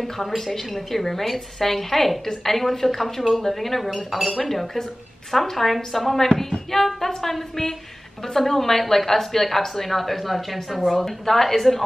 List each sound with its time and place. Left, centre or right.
0.4 s a woman's voice: centre
3.2 s speech: centre
3.4 s a woman's voice: centre